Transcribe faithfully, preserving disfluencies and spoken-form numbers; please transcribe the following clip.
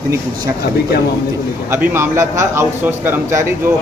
इतनी कुर्सियां खाली पड़ी हुई अभी क्या मामले थी। को लेकर? अभी मामला था आउटसोर्स कर्मचारी जो।